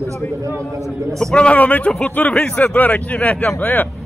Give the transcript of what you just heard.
Provavelmente o futuro vencedor aqui, né, de amanhã.